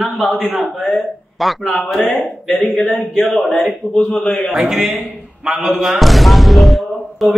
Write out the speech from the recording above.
भाव दिना कळ्ळें, पूण हांव मरे डेरिंग केलें आनी गेलो डायरेक्ट प्रपोज मारलो. मागीर कितें मारलो तुका? मारलो तो.